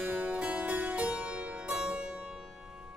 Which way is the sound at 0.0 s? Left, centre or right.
Right.